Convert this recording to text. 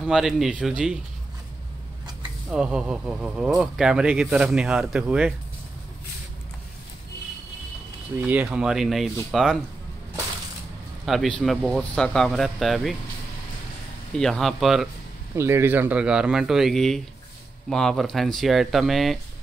हमारे निशु जी, ओहो हो, कैमरे की तरफ निहारते हुए। तो ये हमारी नई दुकान, अब इसमें बहुत सा काम रहता है अभी। यहाँ पर लेडीज़ अंडरगारमेंट होएगी, वहाँ पर फैंसी आइटम है।